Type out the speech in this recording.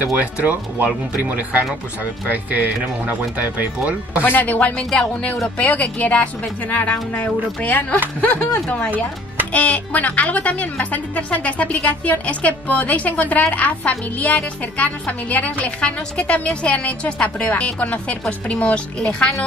Vuestro o algún primo lejano, pues sabéis que tenemos una cuenta de PayPal. Bueno, de igualmente algún europeo que quiera subvencionar a una europea, ¿no? Toma ya. Bueno, algo también bastante interesante de esta aplicación es que podéis encontrar a familiares cercanos, familiares lejanos que también se han hecho esta prueba. Conocer pues primos lejanos.